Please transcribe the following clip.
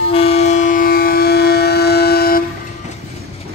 (no speech)